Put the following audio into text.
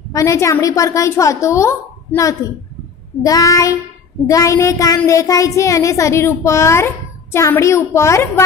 અને ચામડી પર કંઈ જ હોતું નથી. ગાય, ગાયને કાન દેખાય છે અને શરીર ઉપર, ચામડી ઉપર.